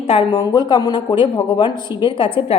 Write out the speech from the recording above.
তার মঙ্গল কামনা করে ভগবান শিবের কাছে।